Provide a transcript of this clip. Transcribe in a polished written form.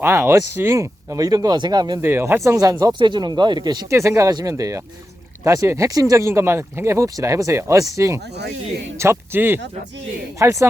Earthing 뭐 이런 것만 생각하면 돼요. 활성산소 없애주는 거 이렇게 쉽게 생각하시면 돼요. 다시 핵심적인 것만 해봅시다. 해보세요. Earthing, 접지, 활성.